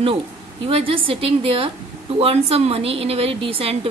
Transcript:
No, he was just sitting there to earn some money in a very decent.